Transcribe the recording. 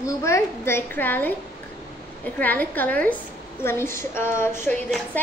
Bluebird, the acrylic colors. Let me show you the inside.